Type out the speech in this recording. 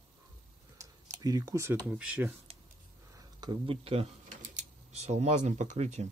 Перекусывает вообще как будто с алмазным покрытием.